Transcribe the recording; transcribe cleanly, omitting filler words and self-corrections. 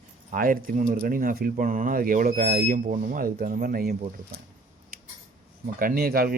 1300 கண்ணி நான் ஃபில் பண்ணணும்னா அதுக்கு எவ்வளோ ஐயம் போடணுமோ அதுக்கு தகுந்த மாதிரி நான் ஐயம் போட்டிருப்பேன். நம்ம கண்ணியை கால்குலேட்.